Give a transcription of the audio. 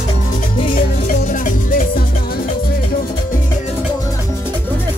Y él podrá desatar los sellos, y él podrá. ¿Dónde